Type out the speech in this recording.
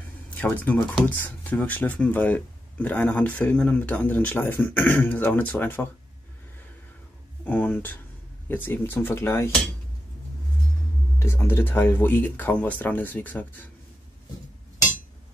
Ich habe jetzt nur mal kurz drüber geschliffen, weil mit einer Hand filmen und mit der anderen schleifen, das ist auch nicht so einfach. Und jetzt eben zum Vergleich das andere Teil, wo eh kaum was dran ist, wie gesagt.